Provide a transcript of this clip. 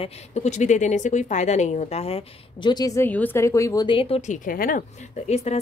तो कुछ भी दे देने से कोई फ़ायदा नहीं होता है। जो चीज़ यूज़ करे कोई वो दे तो ठीक है, है ना। तो इस तरह।